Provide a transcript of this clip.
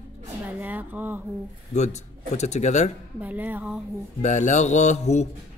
Balaghahu. Good. Put it together. Balaghahu. Balaghahu.